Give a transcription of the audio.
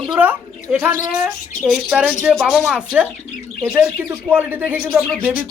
বন্ধুরা, এখানে এই প্যারেন্ট যে বাবা মা আছে, এদের কিন্তু কোয়ালিটি দেখে কিন্তু আপনার বেবি।